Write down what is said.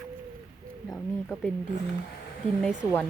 แล้วนี่ก็เป็นดินในสวน